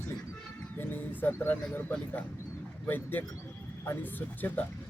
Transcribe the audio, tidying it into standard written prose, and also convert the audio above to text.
यांनी सातारा नगरपालिका वैद्यक आणि स्वच्छता.